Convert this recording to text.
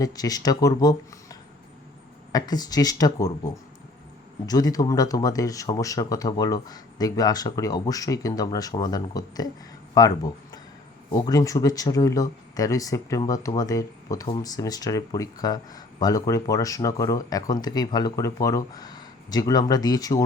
চেষ্টা করব, অ্যাটলিস্ট চেষ্টা করব। যদি তোমরা তোমাদের সমস্যার কথা বলো, দেখবে আশা করি অবশ্যই কিন্তু আমরা সমাধান করতে পারবো। অগ্রিম শুভেচ্ছা রইল। 13ই সেপ্টেম্বর তোমাদের প্রথম সেমিস্টারের পরীক্ষা। ভালো করে পড়াশোনা করো, এখন থেকেই ভালো করে পড়ো। যেগুলো আমরা দিয়েছি।